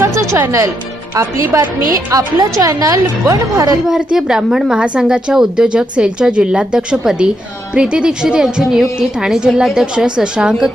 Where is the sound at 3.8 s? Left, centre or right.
Centre.